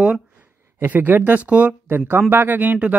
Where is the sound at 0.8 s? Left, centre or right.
Right.